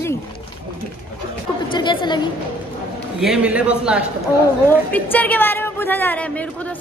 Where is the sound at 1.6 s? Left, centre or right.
Centre.